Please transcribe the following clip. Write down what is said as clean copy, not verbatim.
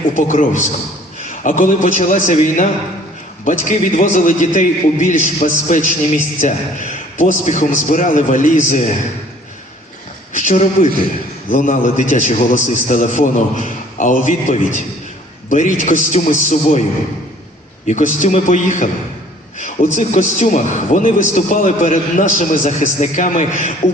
У Покровську. А коли почалася війна, батьки відвозили дітей у більш безпечні місця, поспіхом збирали валізи. Що робити? Лунали дитячі голоси з телефону, а у відповідь: беріть костюми з собою. І костюми поїхали. У цих костюмах вони виступали перед нашими захисниками у